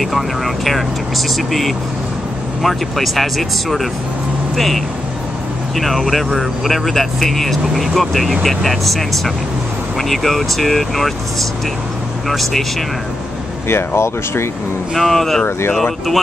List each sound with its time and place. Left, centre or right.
0.0 s speech: centre
12.3 s speech: centre
13.7 s speech: left
15.0 s speech: centre